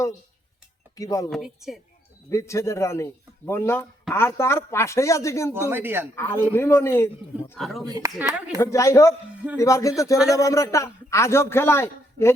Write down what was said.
কি বলবো, বিচ্ছেদের রানী বন্যা, আর তার পাশেই আছে কিন্তু আলভি মনির। যাই হোক, এবার কিন্তু চলে যাবো আমরা একটা আজব খেলায়। এই।